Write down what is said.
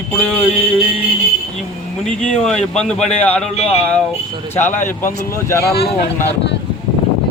ఇప్పుడు ఈ మునిగి ఇబ్బంది పడే ఆడవాళ్ళు చాలా ఇబ్బందుల్లో, జ్వరాల్లో ఉంటున్నారు.